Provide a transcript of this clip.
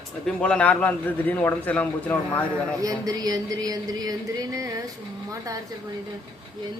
எப்பயும் போல் நார்மலாக இருந்தது, திடீர்னு உடம்பு சரியில்லாமல் போச்சுன்னா ஒரு மாதிரி தானே இருக்கும். எந்திரி எந்திரி எந்திரி எந்திரின்னு சும்மா டார்ச்சர் பண்ணிட்டு.